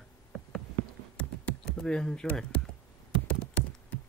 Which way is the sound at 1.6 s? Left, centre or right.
Centre.